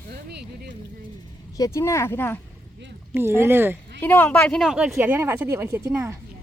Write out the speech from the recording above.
เขียดจีน่าพี่น้อง มีเลย พี่น้องบ้านพี่น้องเอิ้นเขียดที่ในบ้านเสดียเอิ้นเขียดจีน่า